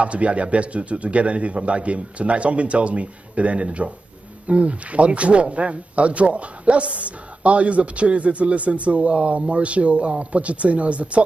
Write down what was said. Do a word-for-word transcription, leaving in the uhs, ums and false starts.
Have to be at their best to, to, to get anything from that game tonight. Something tells me it'll end in a draw. Mm, a draw. A draw. Let's uh, use the opportunity to listen to uh, Mauricio uh, Pochettino as the top.